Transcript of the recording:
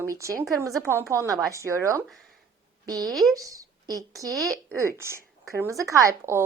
İçin kırmızı pomponla başlıyorum. 1, 2, 3. Kırmızı kalp.